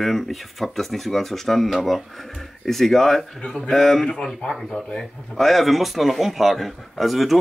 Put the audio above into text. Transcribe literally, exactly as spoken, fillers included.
Ich hab das nicht so ganz verstanden, aber ist egal. Wir dürfen, wir, ähm, wir dürfen auch nicht parken dort, ey. Ah ja, wir mussten auch noch umparken. Also wir durften